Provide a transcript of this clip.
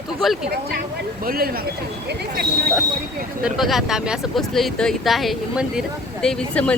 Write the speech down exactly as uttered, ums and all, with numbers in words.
तू बोल की. तर बघा, आता आम्ही असं बसलो इथं. इथं आहे हे मंदिर, देवीचं मंदिर.